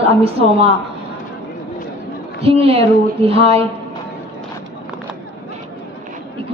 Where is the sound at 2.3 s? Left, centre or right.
Right.